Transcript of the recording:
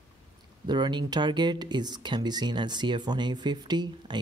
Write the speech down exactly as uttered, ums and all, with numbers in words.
The running target is can be seen as C F one A fifty. I